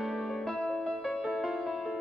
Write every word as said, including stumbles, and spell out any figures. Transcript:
(no speech)